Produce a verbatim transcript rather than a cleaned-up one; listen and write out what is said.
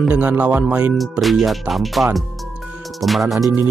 Dengan lawan main pria tampan. Pemeran Andin ini.